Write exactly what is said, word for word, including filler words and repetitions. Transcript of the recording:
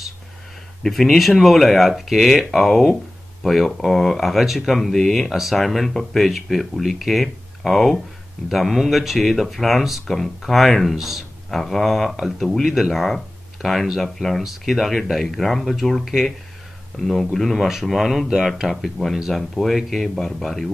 Definition به ولا یاد کې او په یو هغه چې کوم دی assignment په page په ولیکې. او دا مونږ چې د plants کوم kinds هغه هلته ولیدله، kinds of plants کې د هغې diagram به جوړ کې. نو ګلونو ماشومانو، دا topic باندې ځان پوه کې، بار بار.